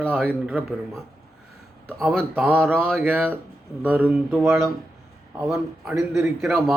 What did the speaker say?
ஆகின்ற பெருமான். அவன் தாராய தருந்துவளம், அவன் அணிந்திருக்கிற.